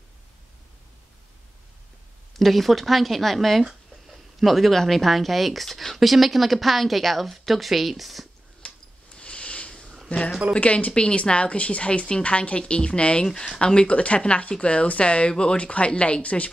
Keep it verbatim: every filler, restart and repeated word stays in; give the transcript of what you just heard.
Looking forward to pancake night, Moo. Not that you're gonna have any pancakes. We should make like a pancake out of dog treats. Yeah. We're going to Beanie's now because she's hosting pancake evening and we've got the teppanyaki grill, so we're already quite late, so we should